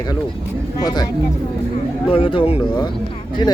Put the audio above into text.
คะลูกพ่อไทย ลอยกระทงเหรอ ที่ไหน?